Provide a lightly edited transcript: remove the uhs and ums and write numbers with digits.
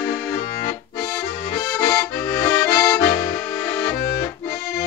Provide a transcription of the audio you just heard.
(no speech)